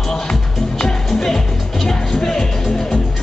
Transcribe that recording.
Catch fish, catch fish.